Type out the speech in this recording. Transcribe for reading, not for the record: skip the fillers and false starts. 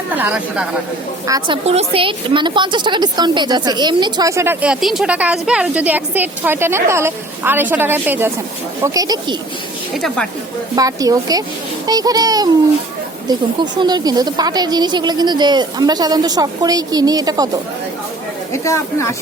তাহলে 250 টাকা রাখা যাবে। আচ্ছা, পুরো সেট মানে 50 টাকা ডিসকাউন্ট পেয়ে যাচ্ছে। এমনি 600 টাকা, 300 টাকা আসবে, আর যদি এক সেট ছয়টা নেন তাহলে 250 টাকায় পেয়ে যাচ্ছেন। ওকে, এটা কি? এটা বাটি। বাটি, ওকে। তো এইখানে দেখুন খুব সুন্দর কিন্তু, তো পাটের জিনিস এগুলো কিন্তু যে আমরা সাধারণত শখ করেই কিনি। এটা কত? এটা আপনার 80।